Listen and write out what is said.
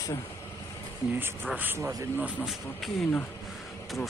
Ніч пройшла відносно спокійно.